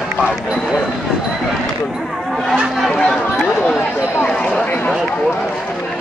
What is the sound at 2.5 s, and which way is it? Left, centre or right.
Speech, centre.